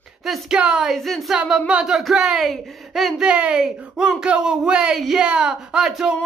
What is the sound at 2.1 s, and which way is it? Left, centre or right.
Speech, centre.